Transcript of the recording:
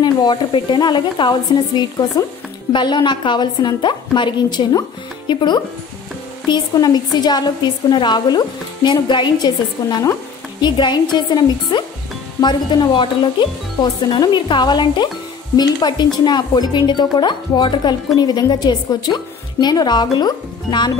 నేను వాటర్ పెట్టాను. అలాగే కావాల్సిన స్వీట్ కోసం బెల్లం నాకు కావాల్సినంత మరిగించాను. ఇప్పుడు తీసుకున్న మిక్సీ జార్లోకి తీసుకున్న రాగులు నేను గ్రైండ్ చేసేసుకున్నాను. ఈ గ్రైండ్ చేసిన మిక్స్ మరుగుతున్న వాటర్లోకి పోస్తున్నాను. మీరు కావాలంటే మిల్ పట్టించిన పొడి పిండితో కూడా వాటర్ కలుపుకుని ఈ విధంగా చేసుకోవచ్చు. నేను రాగులు నానబె